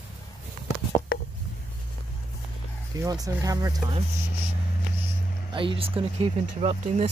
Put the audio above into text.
Do you want some camera time? Are you just going to keep interrupting this?